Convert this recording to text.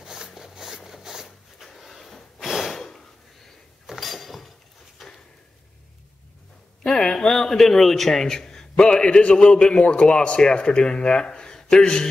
Alright, well, it didn't really change, but it is a little bit more glossy after doing that. There's